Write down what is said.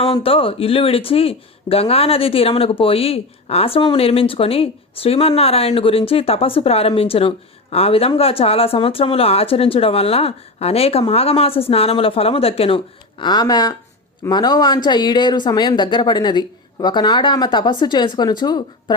భావంతో ఇల్లు విడిచి గంగానది తీరమునకు పోయి ఆశ్రమము నిర్మించుకొని శ్రీమన్నారాయణుని గురించి తపస్సు ప్రారంభించెను. ఆ విధంగా చాలా సంవత్సరములు ఆచరించడం వల్ల అనేక మాఘమాస స్నానముల ఫలము దక్కెను. ఆమె మనోవాంఛ ఈడేరు సమయం దగ్గర పడినది. ఒకనాడు ఆమె తపస్సు చేసుకొనుచు.